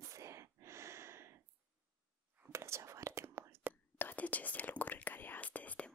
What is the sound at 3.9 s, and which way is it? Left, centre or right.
Whispering, left.